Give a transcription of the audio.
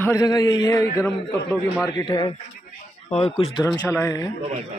हर जगह यही है, गर्म कपड़ों की मार्केट है और कुछ धर्मशालाएं हैं।